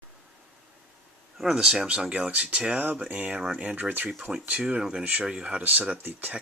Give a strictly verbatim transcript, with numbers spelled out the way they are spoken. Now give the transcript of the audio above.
We're on the Samsung Galaxy Tab, and we're on Android three point two, and I'm going to show you how to set up the